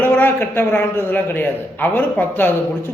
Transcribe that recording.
நல்லவரா கெட்டவரான்றதெல்லாம் கிடையாது. அவர் 10வது முடிச்சு.